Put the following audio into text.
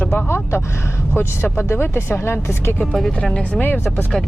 Багато. Хочеться подивитися, гляньте, скільки повітряних зміїв запускають.